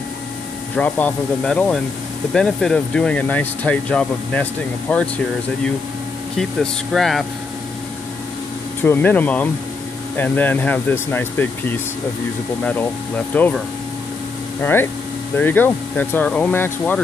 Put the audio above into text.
Drop off of the metal, and the benefit of doing a nice tight job of nesting the parts here is that you keep the scrap to a minimum and then have this nice big piece of usable metal left over. All right, there you go. That's our Omax water